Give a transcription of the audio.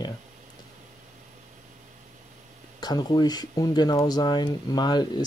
Kann ruhig ungenau sein, mal